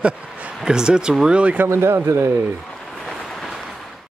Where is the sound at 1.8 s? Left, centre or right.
Right.